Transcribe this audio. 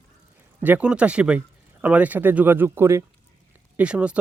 যে কোনো চাষি ভাই আমাদের সাথে যোগাযোগ করে এই সমস্ত।